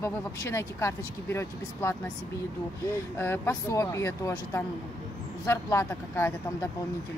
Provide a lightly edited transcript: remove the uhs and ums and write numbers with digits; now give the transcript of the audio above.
Вы вообще на эти карточки берете бесплатно себе еду, пособие тоже, там зарплата какая-то там дополнительная.